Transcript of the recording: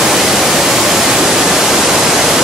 (no speech)